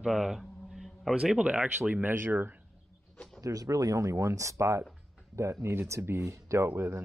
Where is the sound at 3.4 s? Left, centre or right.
Right.